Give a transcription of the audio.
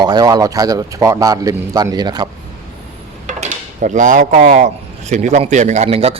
บอกให้ว่าเราใช้เฉพาะด้านริมด้านนี้นะครับ เสร็จแล้วก็สิ่งที่ต้องเตรียมอีกอันหนึ่งก็